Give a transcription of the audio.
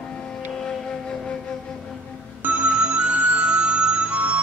(no speech)